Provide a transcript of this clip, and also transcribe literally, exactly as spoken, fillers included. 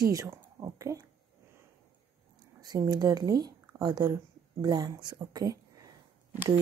Zero. Okay, similarly other blanks. Okay, do.